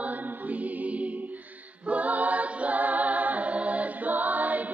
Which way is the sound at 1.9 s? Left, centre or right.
Right.